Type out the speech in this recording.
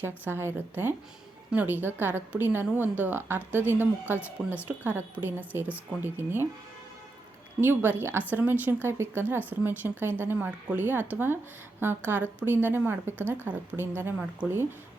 ಸಹ ಇರುತ್ತೆ. ನೋಡಿ, ಈಗ ಖಾರದ ಪುಡಿ ನಾನು ಒಂದು ಅರ್ಧದಿಂದ ಮುಕ್ಕಾಲು ಸ್ಪೂನಷ್ಟು ಖಾರದ ಪುಡಿನ ಸೇರಿಸ್ಕೊಂಡಿದ್ದೀನಿ. ನೀವು ಬರೀ ಹಸಿರು ಮೆಣಸಿನ್ಕಾಯಿ ಬೇಕಂದರೆ ಹಸಿರು ಮೆಣಸಿನ್ಕಾಯಿಂದನೇ ಮಾಡ್ಕೊಳ್ಳಿ, ಅಥವಾ ಖಾರದ ಪುಡಿಯಿಂದನೇ ಮಾಡಬೇಕಂದ್ರೆ ಖಾರದ ಪುಡಿಯಿಂದನೇ ಮಾಡ್ಕೊಳ್ಳಿ.